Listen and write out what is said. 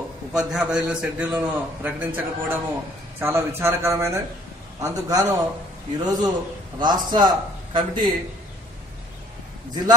ఉపాధ్యాయ బదిలీల షెడ్యూల్ను ప్రకటించకపోవడము చాలా విచారకరమైనది. అందుకు గాను ఈరోజు రాష్ట్ర కమిటీ జిల్లా.